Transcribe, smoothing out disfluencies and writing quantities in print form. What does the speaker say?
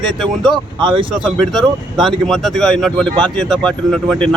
ఏదైతే ఉందో ఆ విశ్వాసం పెడతారు. దానికి మద్దతుగా ఉన్నటువంటి భారతీయ జనతా పార్టీలో ఉన్నటువంటి.